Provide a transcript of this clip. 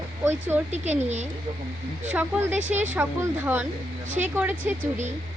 ওই চোরটিকে নিয়ে। সকল দেশের সকল ধন সে করেছে চুরি।